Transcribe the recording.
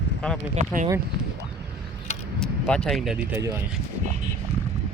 ખરાબની કઠણાઈ હોય ને, પાછા ઈંડા દીધા જો અહીંયા.